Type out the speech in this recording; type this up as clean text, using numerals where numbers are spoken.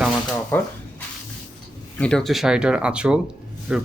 ধামাকা অফার। এটা হচ্ছে শাড়িটার আঁচল।